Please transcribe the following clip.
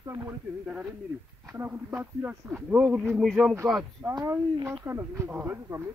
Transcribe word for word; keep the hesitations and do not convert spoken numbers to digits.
Samuoneke ndakaremerwa kana kundibatsira shuwa. Ndokuti musha mukadzi. Aiwa, kana zvimwe zvinhu zvacho.